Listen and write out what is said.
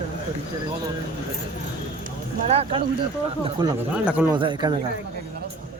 ढकलू नका, ढकलू नका एकामेका.